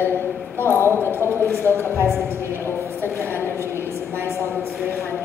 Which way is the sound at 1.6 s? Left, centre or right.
Left.